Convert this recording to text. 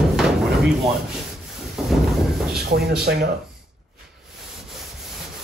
Whatever you want. Just clean this thing up.